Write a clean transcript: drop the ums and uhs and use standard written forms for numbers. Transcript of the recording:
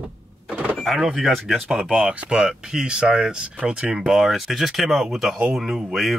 I don't know if you guys can guess by the box, but PEScience protein bars, they just came out with a whole new wave